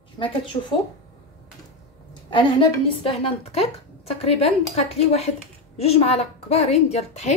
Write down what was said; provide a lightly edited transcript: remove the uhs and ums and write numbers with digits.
كما كتشوفوا أنا هنا بالنسبة هنا للدقيق تقريبا بقات لي واحد جوج معالق كبارين ديال الطحين.